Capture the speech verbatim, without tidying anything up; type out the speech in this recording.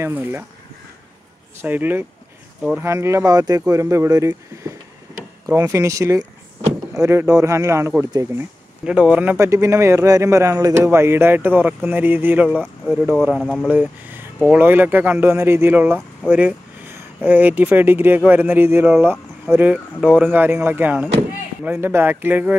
ഒന്നുമില്ല. സൈഡിൽ ഡോർ ഹാൻഡിലിന്റെ ഭാഗത്തേക്ക് വരുമ്പോൾ ഇവിടെ ഒരു ക്രോം ഫിനിഷിൽ ഒരു ഡോർ ഹാൻഡിലാണ് കൊടുത്തേക്കുന്നത്. ഇതിന്റെ ഡോറിനെ പറ്റി പിന്നെ വേറൊരു കാര്യം പറയാനുള്ളത്, ഇത് വൈഡായിട്ട് തുറക്കുന്ന രീതിയിലുള്ള ഒരു ഡോറാണ്. നമ്മൾ പോളോയിലൊക്കെ കണ്ടുവന്ന രീതിയിലുള്ള ഒരു എയ്റ്റി ഫൈവ് ഡിഗ്രിയൊക്കെ വരുന്ന രീതിയിലുള്ള ഒരു ഡോറും കാര്യങ്ങളൊക്കെയാണ്. നമ്മളതിന്റെ ബാക്കിലേക്ക്.